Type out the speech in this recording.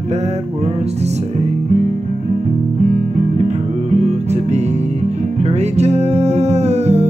Bad words to say. You prove to be courageous.